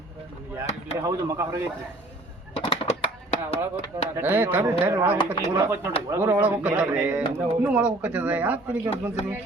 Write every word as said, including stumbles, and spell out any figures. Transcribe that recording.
ಹೌದು, ಮಕ ಹೊರಗೆ ಐತಿ. ಏ ತಡ್ರಿ ತಡ್ರಿ, ಒಳಗೆ ಹೋಗತ್ತೆ ಪೂರ. ಪೂರ ಒಳಗೆ ಹೋಗತ್ತಡ್ರಿ, ಇನ್ನೂ ಒಳಗೆ ಹೋಗತ್ತದ. ಯಾಕೆ ತಲೆ ಕೆಡ್ಸ್ಕೊಂತೀರಿ?